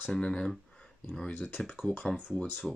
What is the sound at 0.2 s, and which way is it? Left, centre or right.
Speech, centre.